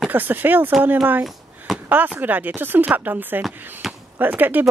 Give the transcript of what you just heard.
Because the field's only like... Oh, that's a good idea. Just some tap dancing. Let's get